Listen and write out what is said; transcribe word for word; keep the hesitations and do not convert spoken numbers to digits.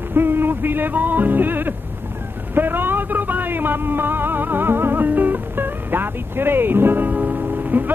Nu filo 'e voce, però trovai mamma. Da piccerella.